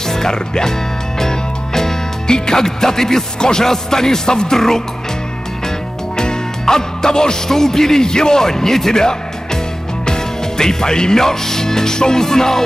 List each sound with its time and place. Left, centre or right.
0.1 s speech: centre
1.2 s music: centre
3.3 s speech: left
6.1 s speech: left